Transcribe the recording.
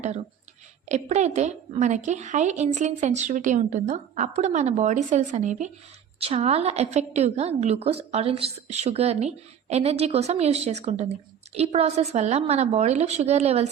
అంటారు. ఎప్పుడైతే మనకి high insulin sensitivity ఉంటుందో అప్పుడు మన బాడీ సెల్స్ అనేవి చాలా ఎఫెక్టివ్గా గ్లూకోజ్ are షుగర్ని ఎనర్జీ కోసం యూస్ చేసుకుంటుంది. ఈ ప్రాసెస్ వల్ల మన బాడీలో షుగర్ లెవెల్స్.